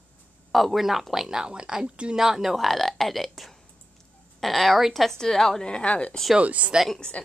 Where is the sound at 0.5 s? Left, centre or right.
Centre; by 2.1 s right.